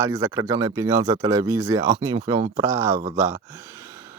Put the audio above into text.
Zakradzione pieniądze telewizję, a oni mówią prawda.